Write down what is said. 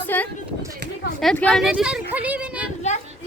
Sen. Evet, kardeş. Arkadaşlar, kaleyi benim.